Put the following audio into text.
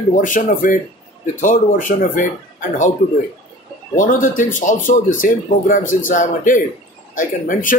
Version of it, the third version of it, and how to do it. One of the things also, the same program, since I am a date, I can mention.